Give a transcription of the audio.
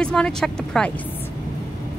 Always want to check the price.